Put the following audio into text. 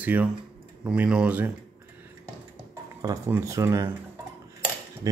Luminosi, la funzione.